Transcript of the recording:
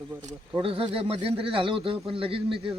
थोडंसं जे मध्यंतरी झालं होतं, पण लगेच मी ते.